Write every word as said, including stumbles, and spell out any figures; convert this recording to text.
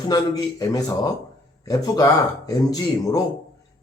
나누기 M에서 F가 엠지이므로.